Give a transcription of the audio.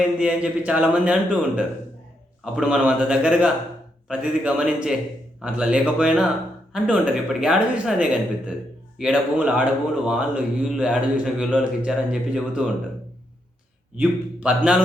అని చెప్పి చాలామంది అంటూ ఉంటారు. అప్పుడు మనం అంత దగ్గరగా ప్రతిదీ గమనించే అట్లా లేకపోయినా అంటూ ఉంటారు. ఇప్పటికి ఏడ చూసినా అదే కనిపిస్తుంది. ఏడ భూములు ఆడ భూములు వాళ్ళు వీళ్ళు ఏడ చూసినా వీళ్ళకి ఇచ్చారని చెప్పి చెబుతూ ఉంటారు. 14.